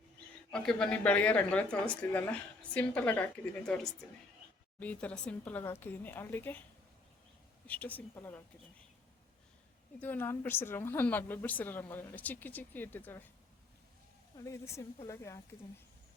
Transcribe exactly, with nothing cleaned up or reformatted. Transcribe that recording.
Okay, ಬನ್ನಿ. ಬೆಳಗ್ಗೆ ರಂಗೋಲಿ ತೋರಿಸ್ಲಿಲ್ಲಲ್ಲ, ಸಿಂಪಲಾಗಿ ಹಾಕಿದ್ದೀನಿ, ತೋರಿಸ್ತೀನಿ. ಈ ಥರ ಸಿಂಪಲಾಗಿ ಹಾಕಿದ್ದೀನಿ. ಅಲ್ಲಿಗೆ ಇಷ್ಟು ಸಿಂಪಲಾಗಿ ಹಾಕಿದ್ದೀನಿ. ಇದು ನಾನು ಬಿಡಿಸಿರೋ ರಂಗೋಲಿ, ನನ್ನ ಮಗಳು ಬಿಡಿಸಿರೋ ರಂಗೋಲಿ. ನೋಡಿ, ಚಿಕ್ಕಿ ಚಿಕ್ಕಿ ಇಟ್ಟಿದ್ದಾಳೆ ನೋಡಿ. ಇದು ಸಿಂಪಲಾಗಿ ಹಾಕಿದ್ದೀನಿ.